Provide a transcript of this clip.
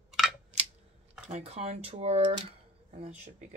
My contour, and that should be good.